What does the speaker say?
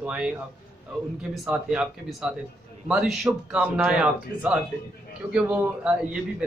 दुआएं आप उनके भी साथ हैं, आपके भी साथ हैं, हमारी शुभकामनाएं आपके साथ हैं, क्योंकि वो ये भी।